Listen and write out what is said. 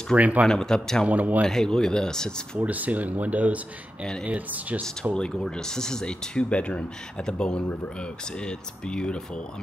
Grant Bynum with Uptown 101. Hey, look at this. It's floor to ceiling windows, and it's just totally gorgeous. This is a two-bedroom at the Bowling River Oaks. It's beautiful. I